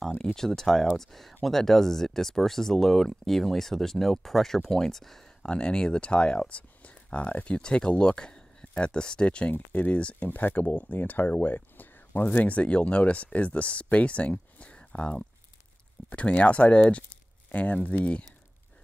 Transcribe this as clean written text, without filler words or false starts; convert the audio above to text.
on each of the tie-outs. What that does is it disperses the load evenly so there's no pressure points on any of the tie-outs. If you take a look at the stitching, it is impeccable the entire way. One of the things that you'll notice is the spacing between the outside edge and the